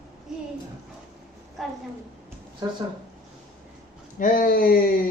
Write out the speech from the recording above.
Sir, sir. Hey.